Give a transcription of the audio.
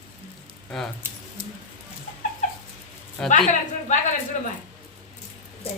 ఆ. బాగా చూడు, బాగా చూడమ్మా.